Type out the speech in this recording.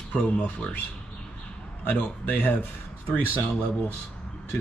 ProMufflers. They have three sound levels.